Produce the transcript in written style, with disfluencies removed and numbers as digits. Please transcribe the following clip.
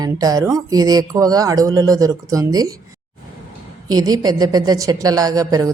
అంటారు. ఇది ఎక్కువగా అడవులలో దొరుకుతుంది. ఇది పెద్ద పెద్ద చెట్లలాగా పెరుగుతుంది.